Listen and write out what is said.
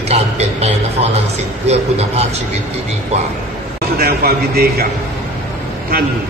การเปลี่ยนแปลงนครรังสิตเพื่อคุณภาพชีวิตที่ดีกว่า แสดงความยินดีกับ ท่าน